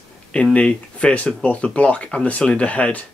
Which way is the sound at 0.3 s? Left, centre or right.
Left.